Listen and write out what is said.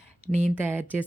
నేను తయారు చేసిన.